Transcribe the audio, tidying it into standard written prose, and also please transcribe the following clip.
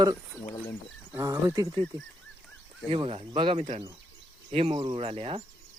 हा, ते ते ते हे बघा बघा मित्रांनो, हे मोर उडाले. हा.